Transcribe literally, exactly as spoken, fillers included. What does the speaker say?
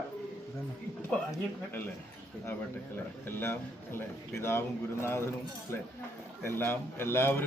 അല്ലേ? ആവട്ടെ, അല്ലേ? എല്ലാം, അല്ലേ? പിതാവും ഗുരുനാഥനും, അല്ലേ? എല്ലാം എല്ലാവരും.